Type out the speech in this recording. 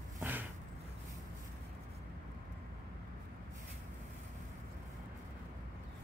(no speech)